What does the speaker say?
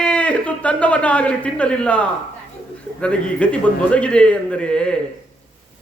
ತುತ್ತನ್ನವನ್ನಾಗಲಿ ತಿನ್ನಲಿಲ್ಲ. ನನಗೆ ಈ ಗತಿ ಬಂದೊದಗಿದೆ ಎಂದರೆ.